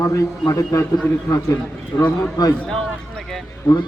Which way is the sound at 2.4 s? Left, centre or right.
Left.